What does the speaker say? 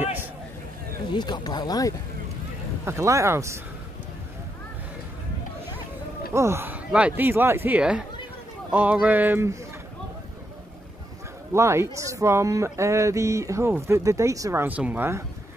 He's got a bright light. Like a lighthouse. Oh, right, these lights here are lights from the dates around somewhere.